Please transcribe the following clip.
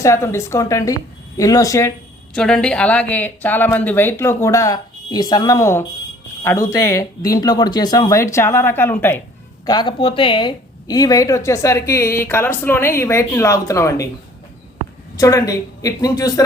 శాతం డిస్కౌంట్ అండి. Yellow shade చూడండి. అలాగే చాలామంది వైట్లో కూడా ఈ సన్నము అడిగితే దీంట్లో కూడా చేసాం. వైట్ చాలా రకాలు ఉంటాయి, కాకపోతే ఈ వైట్ వచ్చేసరికి ఈ కలర్స్లోనే ఈ వైట్ని లాగుతున్నామండి. చూడండి, ఇటు నుంచి చూస్తే.